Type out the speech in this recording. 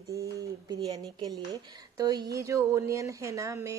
बिरयानी के लिए। तो ये जो ओनियन है ना, मैं